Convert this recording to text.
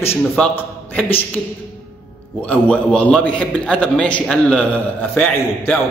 النفاق، ما بيحبش الكذب. والله بيحب الأدب، ماشي، قال افاعي وبتاع.